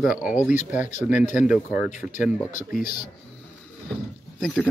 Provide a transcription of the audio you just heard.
Got all these packs of Nintendo cards for 10 bucks a piece. I think they're going